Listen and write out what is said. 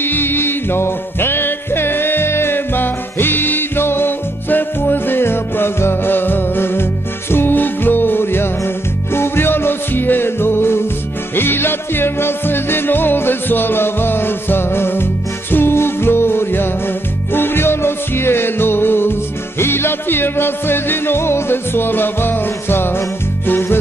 Divino que quema y no se puede apagar. Su gloria cubrió los cielos y la tierra se llenó de su alabanza. Su gloria cubrió los cielos y la tierra se llenó de su alabanza. Su